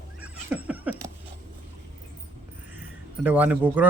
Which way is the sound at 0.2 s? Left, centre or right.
Centre.